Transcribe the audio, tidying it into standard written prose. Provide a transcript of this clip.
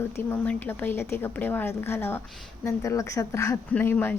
होती. मग म्हटलं पहिले ते कपडे वाळत घालावा, नंतर लक्षात राहत नाही माझ्या.